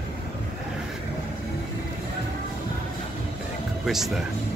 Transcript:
Ecco, questa.